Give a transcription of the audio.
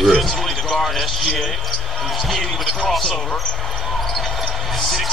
Defensively to guard SGA, who's getting with the crossover. 6.